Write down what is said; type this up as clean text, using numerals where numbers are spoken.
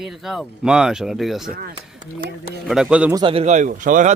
মাশাআল্লাহ, ঠিক আছে। বেটা কত মুসাফির খাওয়াইব সবাই।